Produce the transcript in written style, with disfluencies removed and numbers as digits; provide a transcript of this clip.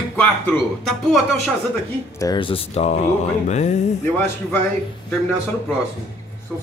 4. Tá, pô, até o Shazam tá aqui. There's a starman. Eu acho que vai terminar só no próximo. São